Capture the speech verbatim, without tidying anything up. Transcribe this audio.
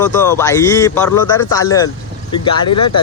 होतो भाई, परलो तरी चालेल, ती गाडी नाही.